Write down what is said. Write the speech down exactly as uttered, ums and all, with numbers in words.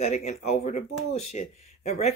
And over the bullshit. And